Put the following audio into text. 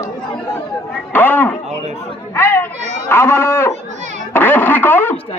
বল আবারও referee call.